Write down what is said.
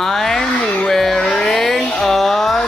I'm wearing a